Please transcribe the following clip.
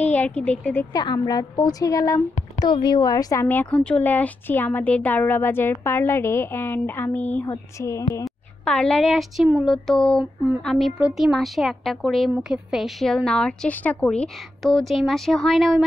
এই আর কি দেখতে দেখতে আমরা পৌঁছে গেলাম। তো ভিউয়ার্স, আমি এখন চলে আসছি আমাদের দারোরা বাজারের পার্লারে। অ্যান্ড আমি হচ্ছে পার্লারে আসছি মূলত আমি প্রতি মাসে একটা করে মুখে ফেসিয়াল নেওয়ার চেষ্টা করি। তো যেই মাসে হয় না ওই